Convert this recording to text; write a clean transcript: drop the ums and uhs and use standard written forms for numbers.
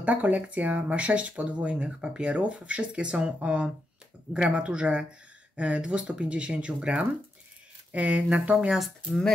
Ta kolekcja ma 6 podwójnych papierów. Wszystkie są o gramaturze 250 gram. Natomiast my